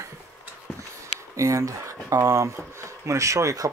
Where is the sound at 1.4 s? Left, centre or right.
Right.